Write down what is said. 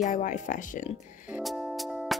Fashion.